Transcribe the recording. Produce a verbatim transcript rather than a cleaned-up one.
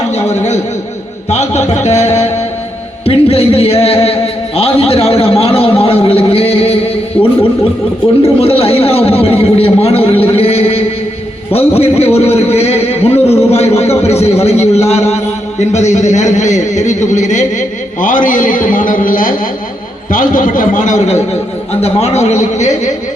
அவர்கள் தாழ்த்தப்பட்ட, பின்தங்கிய ஆதி திராவிட மாணவ மாணவர்களுக்கு ஒன்று ஒன்று முதல் ஐந்தாம் வகுப்பு படிக்கக்கூடிய மாணவர்களுக்கு வகுப்பிற்கு ஒருவருக்கு முன்னூறு ரூபாய் ரொக்க பரிசை வழங்கியுள்ளார் என்பதை இந்த நேரத்திலே தெரிவித்துக் கொள்கிறேன். ஆறு, ஏழு, எட்டு மாணவர்கள தாழ்த்தப்பட்ட மாணவர்கள், அந்த மாணவர்களுக்கு.